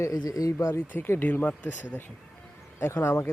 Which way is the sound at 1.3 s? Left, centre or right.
Left.